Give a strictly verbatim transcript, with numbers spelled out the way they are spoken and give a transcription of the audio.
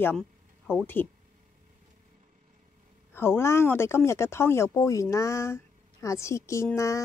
飲，好甜。好啦，我哋今日嘅湯又煲完啦，下次見啦。